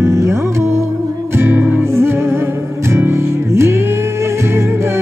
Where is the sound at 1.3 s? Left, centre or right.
Right.